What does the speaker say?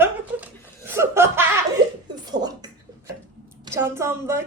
Salak. Çantamda.